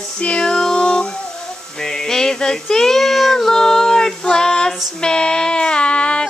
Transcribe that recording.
You. May the dear Lord bless Max.